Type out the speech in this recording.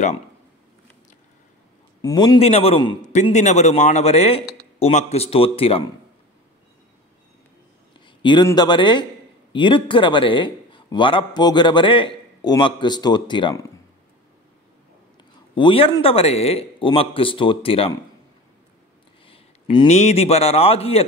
முந்தினவரும் பிந்தினவருமானவரே உமக்கு ஸ்தோத்திரம். இருந்தவரே, இருக்கிறவரே, வரப்போகிறவரே உமக்கு ஸ்தோத்திரம். உயர்ந்தவரே உமக்கு ஸ்தோத்திரம். நீதிபரராகிய